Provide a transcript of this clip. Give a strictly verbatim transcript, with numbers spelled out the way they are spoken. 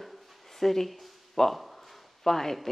three, four, five.